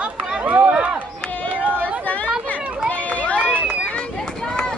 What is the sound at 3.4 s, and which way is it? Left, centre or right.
Run, right.